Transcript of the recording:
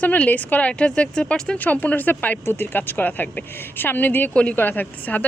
আমরা লেস করা একটা দেখতে পাচ্ছেন, সম্পূর্ণ হচ্ছে পাইপ পুঁতির কাজ করা থাকবে, সামনে দিয়ে কলি করা থাকতেছে। হাতে।